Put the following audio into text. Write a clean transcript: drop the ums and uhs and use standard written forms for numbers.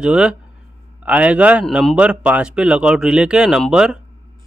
जो है आएगा नंबर 5 पे, लॉकआउट रिले के नंबर।